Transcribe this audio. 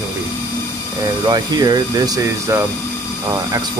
And right here, this is X4.